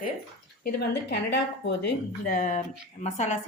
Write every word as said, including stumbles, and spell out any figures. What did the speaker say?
இது வந்து கனடாவுக்கு போகுது இந்த மசாலா.